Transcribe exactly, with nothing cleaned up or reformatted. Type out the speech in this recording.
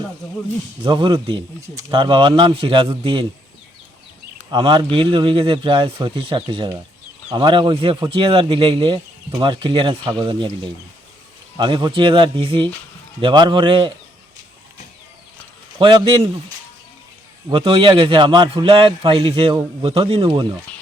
জফরুদ্দিন, তার বাবার নাম সিরাজউদ্দিন। আমার বিল জমি গেছে প্রায় ছয়ত্রিশ আটত্রিশ হাজার। আমারে কইছে পঁচিশ হাজার দিলে তোমার ক্লিয়ারেন্স কাগজ আনিয়া দিলে। আমি পঁচিশ হাজার দিছি। দেওয়ার পরে কয়েকদিন গত হইয়া গেছে, আমার ফুলায় পাইলিছে গতদিন হব।